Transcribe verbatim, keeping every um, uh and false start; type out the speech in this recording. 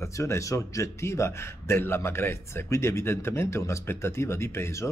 Soggettiva della magrezza e quindi evidentemente un'aspettativa di peso.